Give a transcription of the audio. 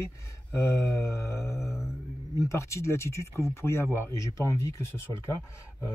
une partie de l'attitude que vous pourriez avoir. Et j'ai pas envie que ce soit le cas.